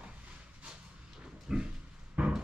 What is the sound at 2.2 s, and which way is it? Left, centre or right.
Thunder, right.